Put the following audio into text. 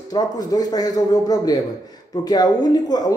Troca os dois para resolver o problema. Porque a única.